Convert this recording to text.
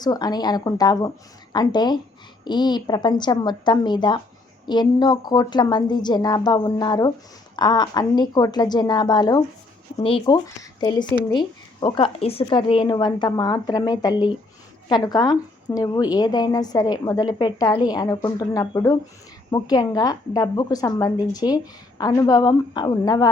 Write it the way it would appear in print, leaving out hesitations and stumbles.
అని అనుకుంటావు. అంటే ఈ ప్రపంచం మొత్తం మీద ఎన్నో కోట్ల మంది జనాభా ఉన్నారు. ఆ అన్ని కోట్ల జనాభాలో నీకు తెలిసింది ఒక ఇసుక రేణువంత మాత్రమే తల్లి. కనుక నువ్వు ఏదైనా సరే మొదలుపెట్టాలి అనుకుంటున్నప్పుడు ముఖ్యంగా డబ్బుకు సంబంధించి అనుభవం ఉన్నవారు.